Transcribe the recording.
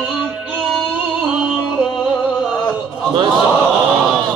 منثورا. ما شاء الله.